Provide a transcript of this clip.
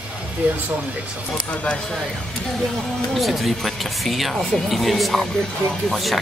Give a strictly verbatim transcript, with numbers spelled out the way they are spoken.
Det är en sån liksom. På Karlbergsvägen. Nu sitter vi på ett café i Nynäshamn och har.